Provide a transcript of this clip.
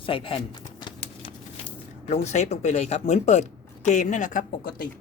ใส่แผ่น ลง save ลงไปเลยครับ เหมือนเปิดเกมนั่นแหละครับ ปกติ